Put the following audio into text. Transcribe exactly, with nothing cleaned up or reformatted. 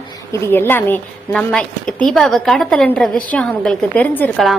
இது எல்லாமே நம்ம தீபாவை கடத்தலன்ற விஷயம் அவங்களுக்கு தெரிஞ்சிருக்கலாம்.